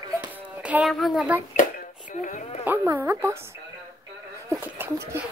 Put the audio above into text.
Okay, I'm on the bus. I'm on the bus. Okay, come.